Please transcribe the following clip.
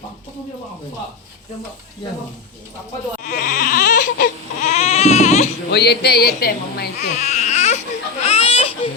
हो, येते येते मम्मा येते.